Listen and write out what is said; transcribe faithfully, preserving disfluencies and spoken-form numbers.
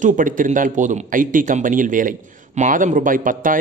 Two படித்திருந்தால் போதும், ID கம்பெனியில் வேலை. மாதம் ரூபாய் பத்தாயிரம்.